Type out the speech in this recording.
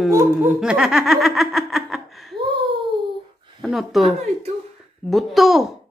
Ano to? Ano ito? Buto.